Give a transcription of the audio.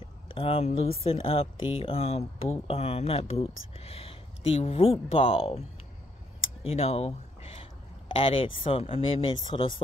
Loosen up the boot, not boots, the root ball. You know, added some amendments to the